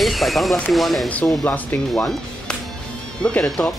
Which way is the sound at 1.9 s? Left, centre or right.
Centre.